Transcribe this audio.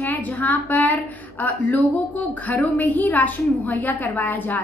है जहां पर लोगों को घरों में ही राशन मुहैया करवाया जा।